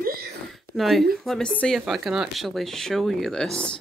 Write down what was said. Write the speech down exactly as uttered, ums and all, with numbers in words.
Now, let me see if I can actually show you this.